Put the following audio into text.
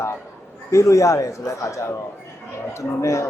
ပေးလို့ရတယ်ဆိုတဲ့အခါကျတော့ကျွန်တော်နဲ့။